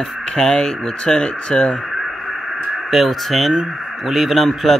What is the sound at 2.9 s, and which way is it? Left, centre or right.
Speech, centre.